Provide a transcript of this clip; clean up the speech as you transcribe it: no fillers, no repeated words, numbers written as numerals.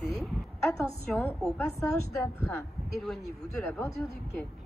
Attention au passage d'un train. Éloignez-vous de la bordure du quai.